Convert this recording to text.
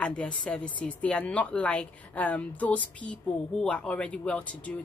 and their services. They are not like those people who are already well-to-do.